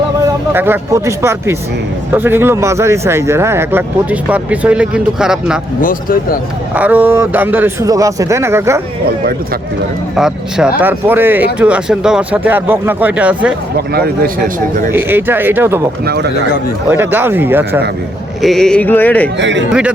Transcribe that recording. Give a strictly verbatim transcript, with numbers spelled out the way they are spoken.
এক লাখ পঁচিশ per piece. দর্শক, এগুলো মাঝারি সাইজের, হ্যাঁ, এক লাখ পঁচিশ পার পিস হইলে কিন্তু খারাপ না। গোস্তই তো। আরো দাম দরের সুযোগ আছে, তাই না কাকা? অল্প একটু থাকতে পারে। আচ্ছা, তারপরে একটু আসেন তো আমার সাথে। আর বকনা কয়টা আছে? বকনা ওই যে শেষ, এই জায়গায়। এ- এইটা এটাও তো বকনা? না, ওটা গাভী। ওইটা গাভী, আচ্ছা। গাভী। এ- এ- এইগুলো এড়ে গাভীটা।